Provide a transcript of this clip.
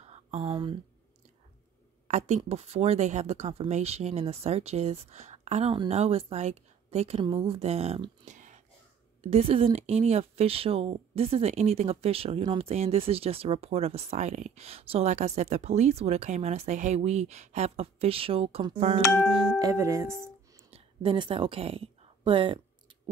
I think before they have the confirmation and the searches, I don't know. It's like they could move them. This isn't anything official. You know what I'm saying? This is just a report of a sighting. So like I said, if the police would have came out and say, hey, we have official confirmed evidence, then it's like, okay. But